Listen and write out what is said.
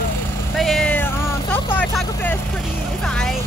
But yeah, so far Taco Fest pretty, it's alright.